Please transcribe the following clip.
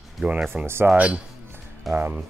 Go in there from the side.